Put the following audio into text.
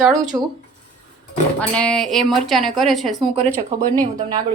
ચડું છું અને એ મરચાને કરે છે, શું કરે છે ખબર નહીં, હું તમને આગળ.